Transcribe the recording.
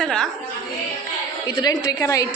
सगळा. इथून एंट्री करायची.